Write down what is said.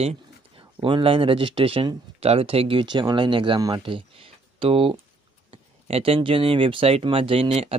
Online registration ચાલુ થઈ ગયું છે ઓનલાઈન એક્ઝામ માટે. તો એચએનજીયુની વેબસાઇટમાં જઈને.